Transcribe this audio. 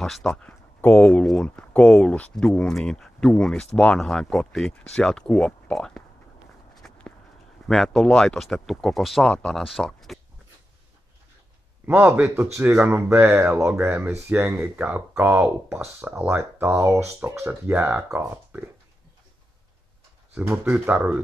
Kouluun, koulusta duuniin, duunista vanhainkotiin, sieltä kuoppaan. Meidät on laitostettu koko saatanan sakki. Mä oon vittu tsiikannut vlogea, missä jengi käy kaupassa ja laittaa ostokset jääkaappiin. Sitten mun tytär.